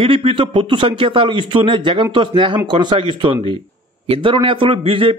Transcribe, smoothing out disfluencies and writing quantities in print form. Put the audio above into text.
టీడీపీతో పొత్తు సంకేతాలు ఇస్తూనే జగన్తో స్నేహం కొనసాగిస్తోంది. ఇద్దరు నేతలు బీజేపీ.